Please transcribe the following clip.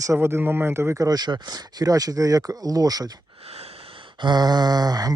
В один момент, і ви, коротше, херячите як лошадь.